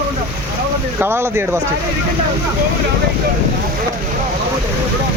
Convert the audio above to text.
കളകളത്തിയേട് first.